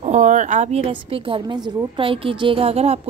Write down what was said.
और आप ये रेसिपी घर में ज़रूर ट्राई कीजिएगा। अगर आपको